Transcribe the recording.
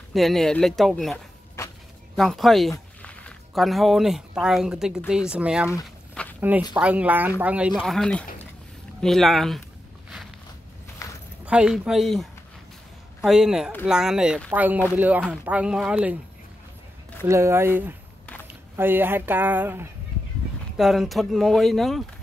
នេះលិចតូបនេះឡើងភ័យកាន់ហូនេះប៉ើងកតិកទីសម្រាមនេះប៉ើងឡានប៉ើងអីមកអស់ហើយនេះនេះឡានភ័យភ័យហើយនេះឡាននេះប៉ើងមកពីលើអស់ប៉ើងមកអស់លេងពីលើហើយហើយហេតុការណ៍តរន្ធត់មួយហ្នឹង។